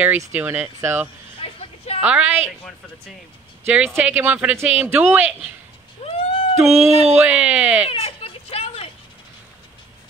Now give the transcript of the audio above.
Jerry's doing it, so. All right. Take one for the team. Jerry's taking one for the team. Do it. Do it. Ice bucket challenge.